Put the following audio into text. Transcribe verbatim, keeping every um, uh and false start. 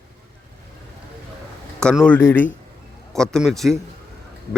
Kurnool DD కొత్త మిర్చి.